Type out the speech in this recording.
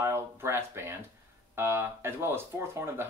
Brass Band, as well as Fourth Horn of the